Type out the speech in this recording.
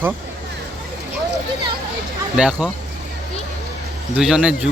দেখো দুজনের।